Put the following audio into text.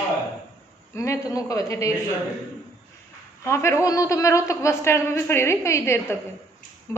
मैं तो नू कहे थे डेली। हाँ, फिर वो नू तो मैं रोहतक बस स्टैंड में भी खड़ी रही कई देर तक।